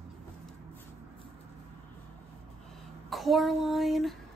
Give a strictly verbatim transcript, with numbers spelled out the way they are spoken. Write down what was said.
Coraline.